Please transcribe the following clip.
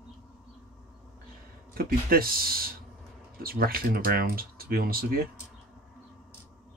Could be this that's rattling around, to be honest with you.